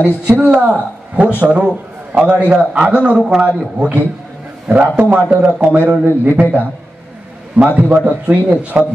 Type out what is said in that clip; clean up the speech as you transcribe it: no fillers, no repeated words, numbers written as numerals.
अनि चिल्ला फोर्सहरू अगाडिका आँगनहरू कर्णाली हो कि रातो माटो र कमेरोले लिपेका माथिबाट चुइने छत।